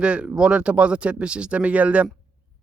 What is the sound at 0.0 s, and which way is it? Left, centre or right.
Speech, centre.